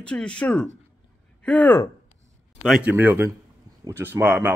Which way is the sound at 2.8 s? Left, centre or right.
Right.